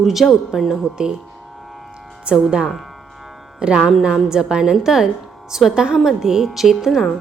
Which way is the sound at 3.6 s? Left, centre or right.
Right.